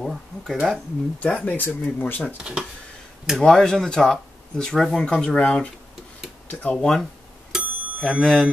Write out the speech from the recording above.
Okay, that makes it make more sense. The wires on the top. This red one comes around to L1, and then